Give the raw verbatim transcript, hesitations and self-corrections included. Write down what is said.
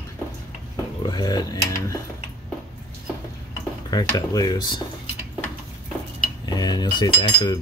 We'll go ahead and crack that loose, and you'll see it's actively